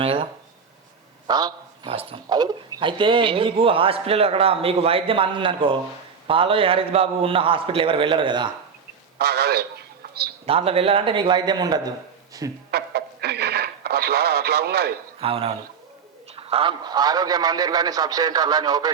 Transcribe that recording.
కదా. ఆ? వాస్తవం. అయితే మీకు హాస్పిటల్ అక్కడ మీకు వైద్యం అందిందనుకో, పాల్వాయి హరీష్ బాబు ఉన్న హాస్పిటల్ ఎవరు వెళ్ళరు కదా. అదే. దాంట్లో వెళ్ళాలంటే మీకు వైద్యం ఉండద్దు. అట్లా అట్లా ఉన్నది. అవునవును. ఆరోగ్య మందిర్లని సబ్ సెంటర్లని ఓపెన్.